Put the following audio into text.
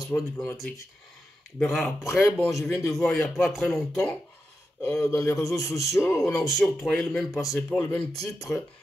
Passeport diplomatique. Ben après, bon, je viens de voir il n'y a pas très longtemps, dans les réseaux sociaux, on a aussi octroyé le même passeport, le même titre.